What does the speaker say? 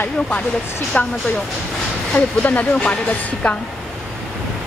润滑这个气缸的作用，它就不断的润滑这个气缸。